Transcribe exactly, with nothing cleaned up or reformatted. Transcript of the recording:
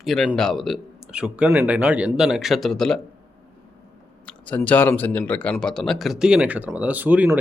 இரண்டாவது, சுக்கிரன் இன்றைய நாள் எந்த நட்சத்திரத்தில் சஞ்சாரம் செஞ்சுருக்கான்னு பார்த்தோம்னா கிருத்திகை நட்சத்திரம், அதாவது சூரியனுடைய.